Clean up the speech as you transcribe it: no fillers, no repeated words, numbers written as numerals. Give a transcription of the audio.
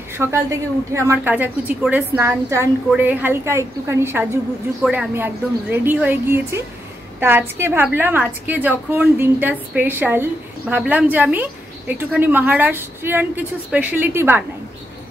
সকাল থেকে উঠে আমার কাচাকুচি করে স্নান টান করে হালকা একটুখানি সাজুগুজু করে আমি একদম রেডি হয়ে গিয়েছি। তা আজকে ভাবলাম, আজকে যখন দিনটা স্পেশাল, ভাবলাম যে আমি একটুখানি মহারাষ্ট্রিয়ান কিছু স্পেশালিটি বানাই।